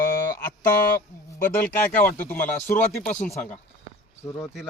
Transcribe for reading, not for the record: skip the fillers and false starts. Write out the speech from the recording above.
आत्ता बदल काय काय वाटतो तुम्हाला? सुरुवातीपासून सांगा. सुरुवातीला.